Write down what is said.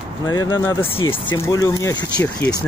Наверное, надо съесть. Тем более у меня еще чек есть.